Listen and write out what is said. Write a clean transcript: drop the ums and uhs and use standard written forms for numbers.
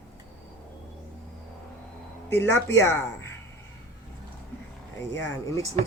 Tilapia. Ayan, i-mix-mix.